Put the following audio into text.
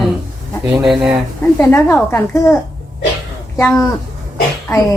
เป็นจั่งใดแน่ มันเป็นเท่าๆ กันคือจั่งไอ้